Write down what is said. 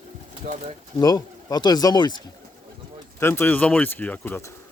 No, a to jest Zamojski. Ten to jest Zamojski akurat.